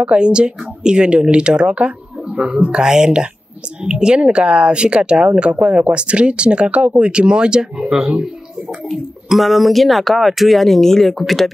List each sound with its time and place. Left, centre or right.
0.0 s speech: right
8.9 s speech: centre